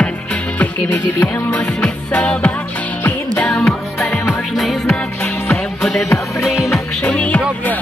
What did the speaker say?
Тільки відіб'ємось від собак і дамо переможний знак. Все буде добре, інакше ніяк.